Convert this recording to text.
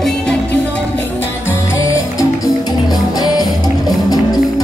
Me like you know me, nah, nah, eh. You know me.